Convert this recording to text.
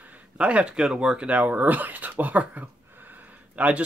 And I have to go to work an hour early tomorrow.